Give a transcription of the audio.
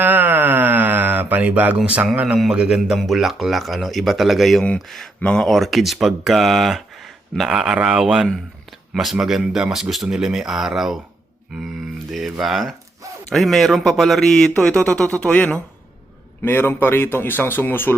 Panibagong sanga ng magagandang bulaklak. Ano? Iba talaga yung mga orchids pagka naaarawan. Mas maganda, mas gusto nila may araw. Di ba? Ay, meron pa pala rito. Ito, ayan oh. Meron pa rito isang sumusul.